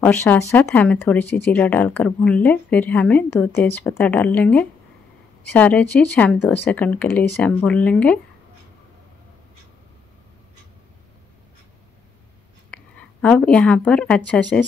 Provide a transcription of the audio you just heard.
और साथ साथ हमें थोड़ी सी जीरा डालकर भून ले। फिर हमें 2 तेज़पत्ता डाल लेंगे। सारे चीज़ हम 2 सेकंड के लिए इसे हम भून लेंगे। अब यहाँ पर अच्छा से।